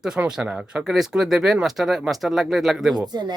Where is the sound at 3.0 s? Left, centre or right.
Right.